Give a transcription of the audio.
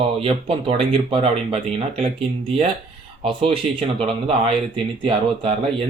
எப்போ தொடங்கியிருப்பார் அப்படின்னு பார்த்தீங்கன்னா, கிழக்கிந்திய அசோசியேஷனை தொடங்குனது 1866இல்.